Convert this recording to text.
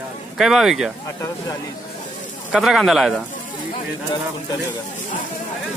कई भाव है क्या? 1840। कतरा कांदा लाया था? 10 कुंटल।